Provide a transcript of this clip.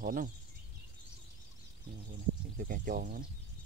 ហ្នឹងនេះបងប្អូនយើងធ្វើការចងណា។